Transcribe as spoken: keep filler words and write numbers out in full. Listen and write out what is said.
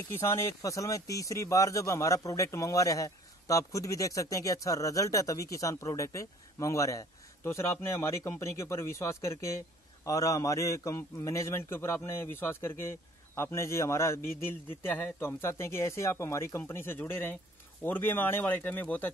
किसान एक फसल में तीसरी बार जब हमारा प्रोडक्ट मंगवा रहा है तो आप खुद भी देख सकते हैं कि अच्छा रिजल्ट है, तभी किसान प्रोडक्ट मंगवा रहा है। तो सर आपने हमारी कंपनी के ऊपर विश्वास करके और हमारे मैनेजमेंट के ऊपर आपने विश्वास करके आपने जी हमारा भी दिल जीता है। तो हम चाहते हैं कि ऐसे ही आप हमारी कंपनी से जुड़े रहें और भी हम आने वाले टाइम में बहुत।